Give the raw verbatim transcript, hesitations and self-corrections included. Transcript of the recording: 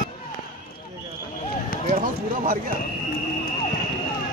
Ware house पूरा भर गया।